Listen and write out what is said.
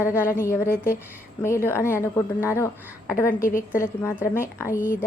జరగాలని ఎవరైతే మేలు అని అనుకుంటున్నారో అటువంటి వ్యక్తులకి మాత్రమే ఈ.